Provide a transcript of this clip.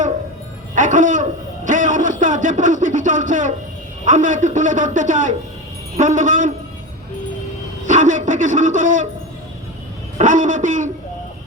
এখনো যে অবস্থা, যে পরিস্থিতি চলছে, আমরা একটু তুলে ধরতে চাই। বন্ধুগণ, সাজেক থেকে শুরু করে রাঙামাটি।